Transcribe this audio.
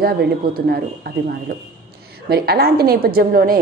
వెళ్ళిపోతున్నారు అభిమానులు. మరి అలాంటి నేపథ్యంలోనే.